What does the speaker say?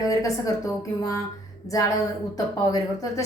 वगैरे कसं करतो किंवा जाड उत्तप्पा वगैरे करतो. तर.